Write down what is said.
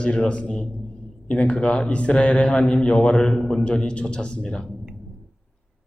이르렀으니 이는 그가 이스라엘의 하나님 여호와를 온전히 좇았음이라.